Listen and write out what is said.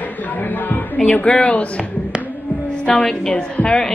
And your girl's stomach is hurting.